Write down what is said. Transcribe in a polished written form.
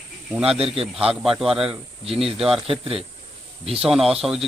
ওনাদেরকে ভাগ বাটোয়ারার জিনিস দেওয়ার ক্ষেত্রে ভীষণ।